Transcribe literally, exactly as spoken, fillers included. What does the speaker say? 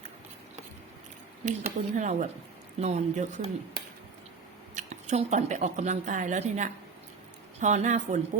นี่กระตุ้นให้เราแบบนอนเยอะขึ้น ช่วงก่อนไปออกกำลังกายแล้วทีเนี้ย พอหน้าฝนปุ๊บ